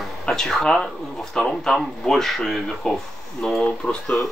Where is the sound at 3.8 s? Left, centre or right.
Left.